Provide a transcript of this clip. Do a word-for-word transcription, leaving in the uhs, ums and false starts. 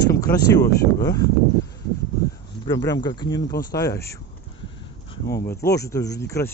Слишком красиво все, да? Прям, прям как не по-настоящему. О, блядь, ложь это уже некрасиво.